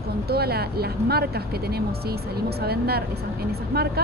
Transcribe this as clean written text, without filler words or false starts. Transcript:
Con todas las marcas que tenemos, ¿sí? Salimos a vender en esas marcas.